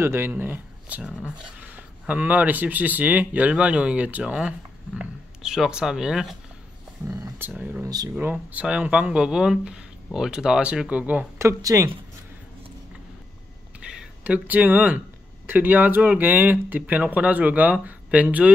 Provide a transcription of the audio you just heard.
되어 있네. 자, 한 마리 10cc 열발용이겠죠. 수확 3일. 자, 이런 식으로 사용 방법은 뭐 얼추 다 아실 거고, 특징은 트리아졸계 디페노코나졸과 벤조일.